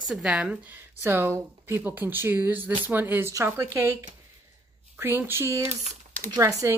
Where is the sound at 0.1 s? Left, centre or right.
Centre.